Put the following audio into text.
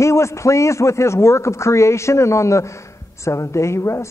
He was pleased with His work of creation, and on the seventh day He rested.